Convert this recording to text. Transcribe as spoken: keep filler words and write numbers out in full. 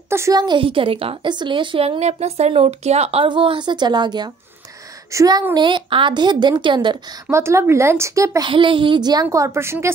तो शुयांग यही करेगा। इसलिए शुयांग ने अपना सर नोट किया और वो वहाँ से चला गया। शुयांग ने आधे दिन के अंदर, मतलब लंच के पहले ही जियांग कॉर्पोरेशन के।